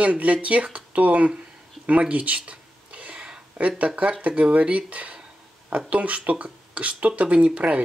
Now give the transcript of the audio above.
Для тех, кто магичит. Эта карта говорит о том, что что-то вы неправильно.